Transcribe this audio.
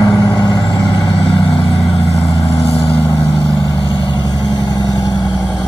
(no speech)